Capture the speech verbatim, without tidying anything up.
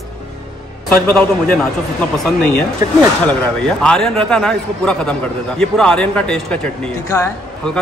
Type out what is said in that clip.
सच बताओ तो मुझे नाचोस उतना पसंद नहीं है। चटनी अच्छा लग रहा है भैया। आर्यन रहता ना इसको पूरा खत्म कर देता। ये पूरा आर्यन का टेस्ट का चटनी है। तीखा है हल्का।